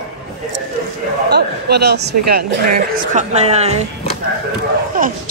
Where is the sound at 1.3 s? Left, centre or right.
Right.